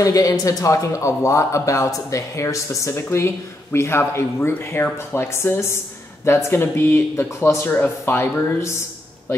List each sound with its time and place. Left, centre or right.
0.0 s speech: left